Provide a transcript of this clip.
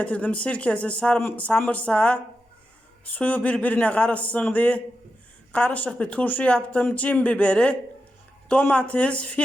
Getirdim sirkesi, sarımsağı, suyu birbirine karışsın diye. Karışık bir turşu yaptım. Cin biberi, domates,